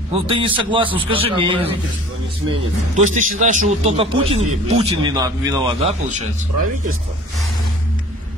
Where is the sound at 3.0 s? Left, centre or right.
Right.